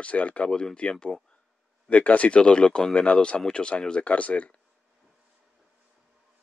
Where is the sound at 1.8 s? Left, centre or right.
Left.